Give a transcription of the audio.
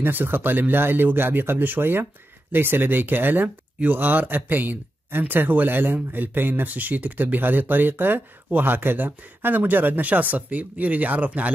نفس الخطأ الإملائي اللي وقع به قبل شوية. ليس لديك ألم، you are a pain، أنت هو الألم، ال pain نفس الشيء تكتب بهذه الطريقة وهكذا. هذا مجرد نشاط صفي يريد يعرفنا على.